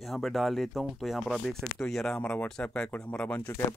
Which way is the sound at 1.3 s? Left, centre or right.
Centre.